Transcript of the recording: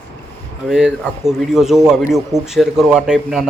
હવે આખો વીડિયો જોવો, આ વીડિયો ખૂબ શેર કરો. આ ટાઈપના.